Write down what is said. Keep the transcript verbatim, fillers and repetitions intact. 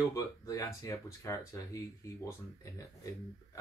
Gilbert, the Anthony Edwards character, he he wasn't in it in.